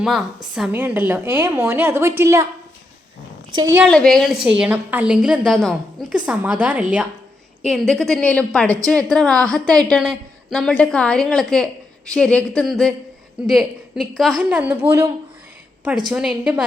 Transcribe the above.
ഉമ്മ സമയമുണ്ടല്ലോ. മോനെ അത് പറ്റില്ല, ചെയ്യാനുള്ള വേഗം ചെയ്യണം, അല്ലെങ്കിൽ എന്താന്നോ എനിക്ക് സമാധാനമില്ല. എന്തൊക്കെ തന്നെയാലും പഠിച്ചോ എത്ര റാഹത്തായിട്ടാണ് നമ്മളുടെ കാര്യങ്ങളൊക്കെ ശരിയാക്കി തന്നത്. എന്റെ നിക്കാഹിന്റെ അന്ന് പോലും പഠിച്ചോനെ എന്റെ.